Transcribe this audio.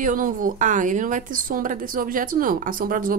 Eu não vou... Ah, ele não vai ter sombra desses objetos, não. A sombra dos